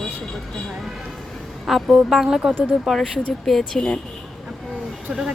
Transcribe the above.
অবশ্যই পড়তে হয়। আপু, বাংলা কতদূর পড়ার সুযোগ পেয়েছিলেন? আপু, ছোটোখাটো।